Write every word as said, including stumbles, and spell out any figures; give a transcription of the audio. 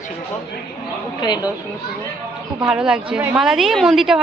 খুব ভালো লাগছে মালাদি মন্দিরটা।